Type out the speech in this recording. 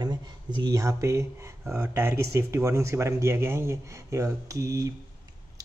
में, जैसे कि यहाँ पे टायर की सेफ्टी वार्निंग्स के बारे में दिया गया है ये कि।